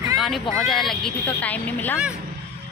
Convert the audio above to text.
थकान भी बहुत ज़्यादा लगी थी तो टाइम नहीं मिला।